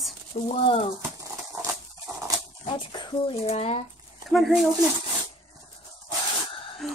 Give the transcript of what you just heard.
Whoa. That's cool, Uriah. Come on, hurry, open it.